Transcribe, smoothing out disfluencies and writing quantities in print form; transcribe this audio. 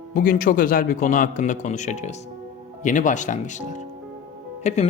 Bugün çok özel bir konu hakkında konuşacağız. Yeni başlangıçlar. Hepimiz